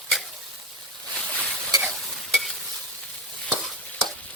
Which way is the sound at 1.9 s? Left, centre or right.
Centre.